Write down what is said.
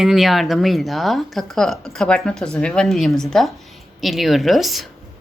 Yardımıyla kakao, kabartma tozu ve vanilyamızı da eliyoruz.